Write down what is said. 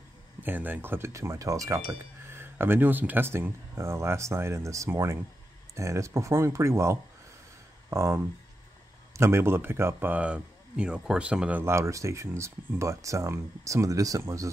and then clipped it to my telescopic. I've been doing some testing last night and this morning, and it's performing pretty well. I'm able to pick up, you know, of course, some of the louder stations, but some of the distant ones as